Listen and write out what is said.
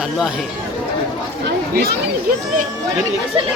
चाललो आहे.